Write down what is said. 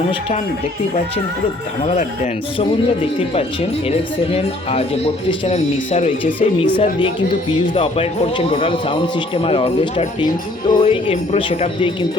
অনুষ্ঠান দেখতেই পাচ্ছেন পুরো ধামাকাদার ড্যান্স। সো বন্ধুরা, দেখতেই পাচ্ছেন LX7 আর যে 32 চ্যানেল মিক্সার রয়েছে, সেই মিক্সার দিয়ে কিন্তু পীযূষ দা অপারেট করছেন total sound system আর অর্কেস্ট্রার টিম। তো এই এমপ্রো সেট দিয়ে কিন্তু।